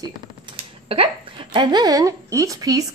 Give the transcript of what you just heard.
2. Okay, and then each piece